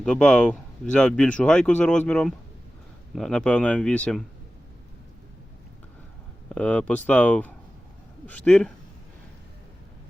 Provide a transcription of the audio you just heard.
Добавив, взяв більшу гайку за розміром, напевно, М8. Поставив штир.